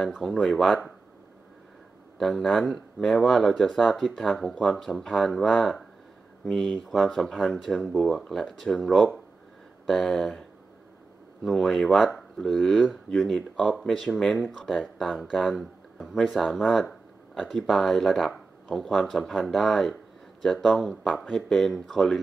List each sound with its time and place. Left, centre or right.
0.0 s speech: centre
2.1 s speech: centre
11.4 s speech: centre